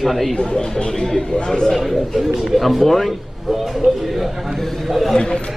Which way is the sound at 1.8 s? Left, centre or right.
Centre.